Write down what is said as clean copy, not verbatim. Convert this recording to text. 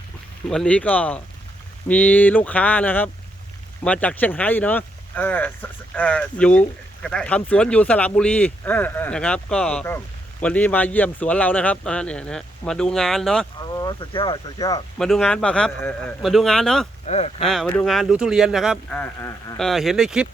วันนี้ก็มีลูกค้านะครับ มาจากเชียงไฮ้เนาะ เออเออ อยู่ ก็ได้ ทำสวนอยู่สระบุรี เออเออ นะครับ ก็ ถูกต้อง วันนี้มาเยี่ยมสวนเรานะครับเนี่ยนะฮะมาดูงานเนาะ โอ้สุดยอดสุดยอด มาดูงานป่ะครับ เออเออ มาดูงานเนาะ เออ มาดูงานดูทุเรียนนะครับ อ่าอ่าอ่า เห็นในคลิป